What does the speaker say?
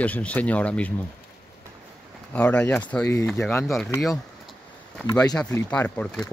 Os enseño ahora mismo. Ahora ya estoy llegando al río y vais a flipar porque